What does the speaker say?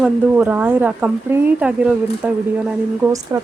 ಒಂದು ರಾಯರ ಕಂಪ್ಲೀಟ್ ಆಗಿರೋವಂಥ ವಿಡಿಯೋನ ನಿಮಗೋಸ್ಕರ.